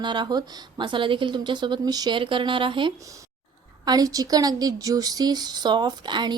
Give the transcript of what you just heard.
आहोत. मसाला देखील तुमच्यासोबत मी शेअर करणार आहे. आणि चिकन अगदी ज्युसी, सॉफ्ट आणि